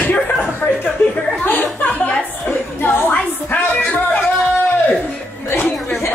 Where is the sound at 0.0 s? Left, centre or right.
Left.